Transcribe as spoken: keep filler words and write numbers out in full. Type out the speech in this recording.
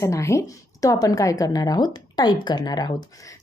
आहे तो आपण काय करणार आहोत? टाईप करणार आहोत.